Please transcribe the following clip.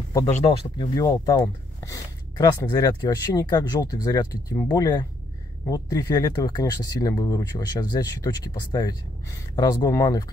Подождал, чтобы не убивал таунт. Красных зарядки вообще никак, желтых зарядки тем более. Вот три фиолетовых, конечно, сильно бы выручило. Сейчас взять щиточки поставить. Разгон маны.